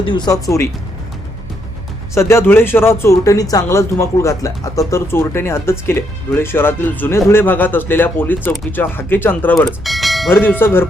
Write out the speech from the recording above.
दिवसात चोरी. सध्या धुळे शहरात चोरट्यांनी चांगलाच धुमाकूळ घातलाय. आता तर चोरट्यांनी हद्दच केले. धुळे शहरातील जुने धुळे भागात असलेल्या पोलीस चौकीच्या हाकेच्या अंतरावरच भर दिवसा.